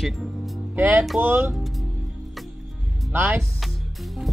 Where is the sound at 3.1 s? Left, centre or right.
Right.